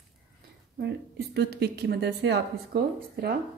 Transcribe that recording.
और इस टूथपिक की मदद से आप इसको इस तरह।